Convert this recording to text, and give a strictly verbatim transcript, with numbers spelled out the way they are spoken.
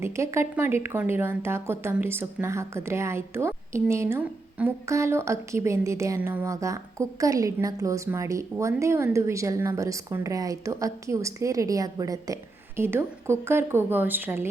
ಇದಕ್ಕೆ ಕಟ್ ಮಾಡಿಟ್ಕೊಂಡಿರುವಂಥ ಕೊತ್ತಂಬರಿ ಸೊಪ್ಪನ್ನ ಹಾಕಿದ್ರೆ ಆಯಿತು. ಇನ್ನೇನು ಮುಕ್ಕಾಲು ಅಕ್ಕಿ ಬೆಂದಿದೆ ಅನ್ನೋವಾಗ ಕುಕ್ಕರ್ ಲಿಡ್ನ ಕ್ಲೋಸ್ ಮಾಡಿ ಒಂದೇ ಒಂದು ವಿಷಲ್ನ ಬರೆಸ್ಕೊಂಡ್ರೆ ಆಯಿತು, ಅಕ್ಕಿ ಉಸ್ಲಿ ರೆಡಿ ಆಗಿಬಿಡುತ್ತೆ. ಇದು ಕುಕ್ಕರ್ ಕೂಗೋ ಅಷ್ಟರಲ್ಲಿ.